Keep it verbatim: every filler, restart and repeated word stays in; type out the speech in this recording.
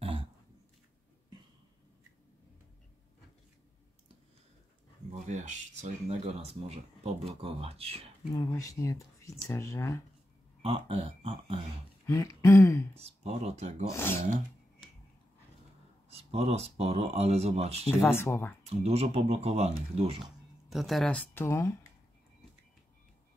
E. Bo wiesz, co innego nas może poblokować. No właśnie, ja tu widzę, że... A E, A E. Sporo tego E. Sporo, sporo, ale zobaczcie. Dwa słowa. Dużo poblokowanych, dużo. To teraz tu.